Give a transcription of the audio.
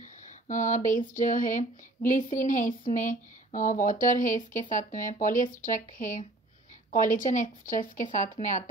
Based है, glycerine है इसमें, वाटर है इसके साथ में, पॉलीएस्ट्रैक्ट है, कोलेजन एक्सट्रेस के साथ में आता।